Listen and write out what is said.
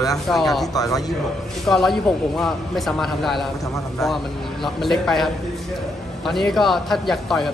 นะหลังจากที่ต่อย126 ก็126ผมว่าไม่สามารถทำได้แล้ว ไม่สามารถทำได้ เพราะว่ามันเล็กไปครับ ตอนนี้ก็ถ้าอยากต่อยแบบ